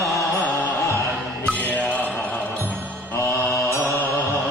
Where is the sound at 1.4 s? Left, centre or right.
Centre.